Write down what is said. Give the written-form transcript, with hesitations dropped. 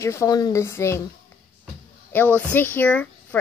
Your phone in this thing. It will sit here.